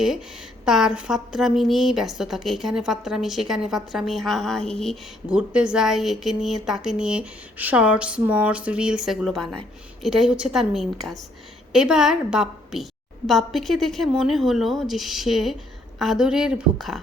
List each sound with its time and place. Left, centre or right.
0.6 s a woman's voice: centre